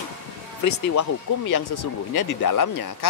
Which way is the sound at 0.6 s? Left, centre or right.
Left.